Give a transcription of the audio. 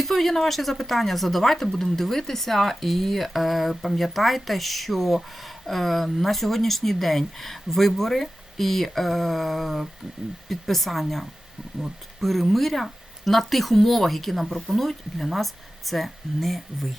Відповіді на ваші запитання задавайте, будемо дивитися. І пам'ятайте, що на сьогоднішній день вибори і підписання от перемиря на тих умовах, які нам пропонують, для нас це не вигідно.